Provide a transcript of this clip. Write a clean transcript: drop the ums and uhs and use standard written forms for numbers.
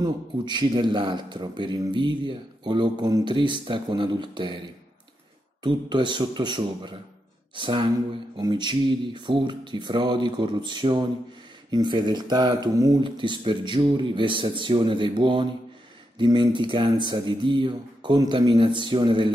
Uccide l'altro per invidia o lo contrista con adulteri. Tutto è sottosopra: sangue, omicidi, furti, frodi, corruzioni, infedeltà, tumulti, spergiuri, vessazione dei buoni, dimenticanza di Dio, contaminazione delle